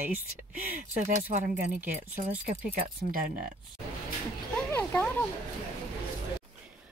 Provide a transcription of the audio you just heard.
So that's what I'm going to get. So let's go pick up some donuts. Okay, I got them.